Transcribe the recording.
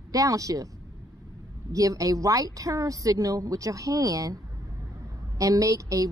Downshift. Give a right turn signal with your hand and make a